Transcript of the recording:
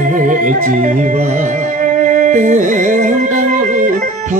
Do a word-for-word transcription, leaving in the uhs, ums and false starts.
ជីវ៉ាទាំងដឹង។